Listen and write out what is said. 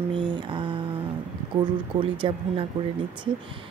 আমি গরুর কলিজা ভুনা করে নিচ্ছি।